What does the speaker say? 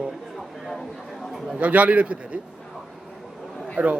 ယောက်ျားလေးလည်းဖြစ်တယ်လေ။အဲ့တော့။